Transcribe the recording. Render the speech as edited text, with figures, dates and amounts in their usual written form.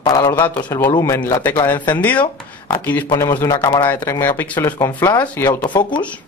Para los datos, el volumen y la tecla de encendido. Aquí disponemos de una cámara de 3 megapíxeles con flash y autofocus.